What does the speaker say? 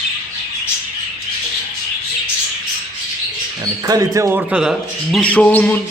Yani kalite ortada. Bu şovumun